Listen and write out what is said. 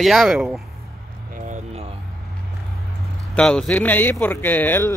Llave, bo. No. Traducirme ahí porque él.